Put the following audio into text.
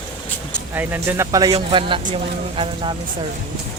Ay, nandun na pala yung van na, yung ano namin service.